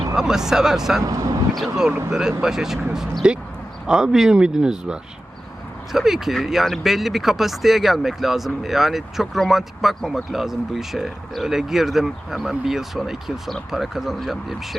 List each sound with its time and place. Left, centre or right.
0.2 s speech: centre
1.0 s speech: right
1.5 s speech: centre